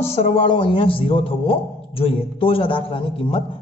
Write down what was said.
સરવાળો અહીંયા ઝીરો થવો જોઈએ, તો જ આ દાખલાની કિંમત.